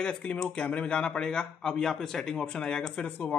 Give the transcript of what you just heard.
इसके लिए मेरे को कैमरे में जाना पड़ेगा। अब यहाँ पे सेटिंग ऑप्शन आ जाएगा, फिर इसको।